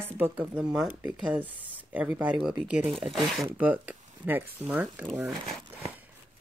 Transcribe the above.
Book of the month, because everybody will be getting a different book next month or